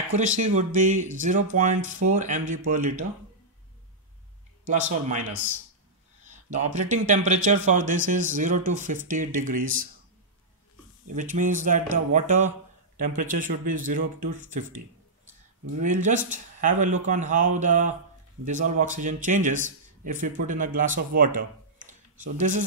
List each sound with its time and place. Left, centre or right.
0.1 s speech: centre
4.6 s speech: centre
6.5 s speech: centre
11.1 s speech: right
15.8 s speech: centre